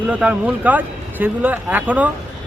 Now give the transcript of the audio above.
তার মূল কাজ, সেগুলো এখনও।